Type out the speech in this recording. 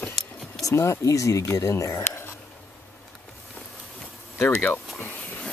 It's not easy to get in there. There we go.